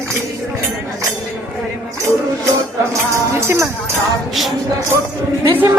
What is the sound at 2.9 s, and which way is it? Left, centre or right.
Music, right.